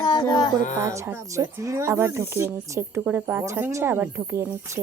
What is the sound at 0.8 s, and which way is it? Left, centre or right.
Speech, right.